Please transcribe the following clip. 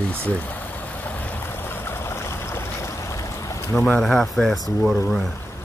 DC. No matter how fast the water runs.